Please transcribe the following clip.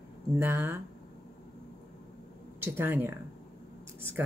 Na czytania z